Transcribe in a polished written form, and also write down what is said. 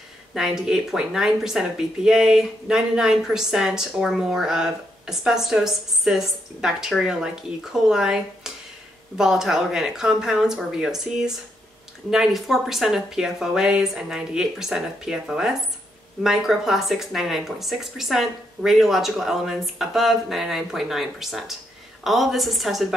98.9% of BPA, 99% or more of asbestos, cysts, bacteria like E. coli, volatile organic compounds or VOCs, 94% of PFOAs and 98% of PFOS, microplastics 99.6%, radiological elements above 99.9%. All of this is tested by